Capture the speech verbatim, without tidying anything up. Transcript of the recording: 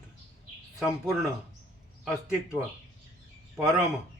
સંપૂર્ણ અસ્તિત્વ, પરમ.